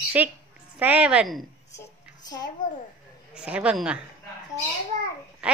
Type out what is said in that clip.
Six, seven. Six, seven. Seven à? Seven.